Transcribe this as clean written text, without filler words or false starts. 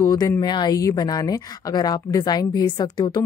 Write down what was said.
2 दिन में आएगी बनाने। अगर आप डिज़ाइन भेज सकते हो तो।